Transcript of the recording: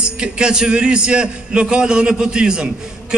Keqqeverisje lokale dhe nepotizëm.